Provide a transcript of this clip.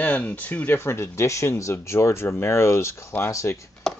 Then two different editions of George Romero's classic